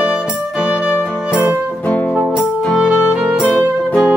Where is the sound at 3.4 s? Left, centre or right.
Left.